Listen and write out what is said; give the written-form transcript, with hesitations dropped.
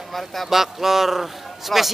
Martabak Lor spesial.